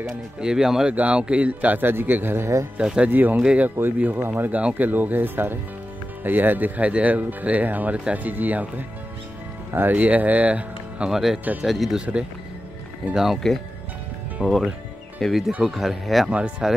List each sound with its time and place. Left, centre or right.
0.0 s speech: centre; by 2.5 s right
2.8 s speech: centre
3.1 s speech: right
11.1 s speech: centre
13.1 s speech: centre
14.4 s speech: centre
16.3 s speech: centre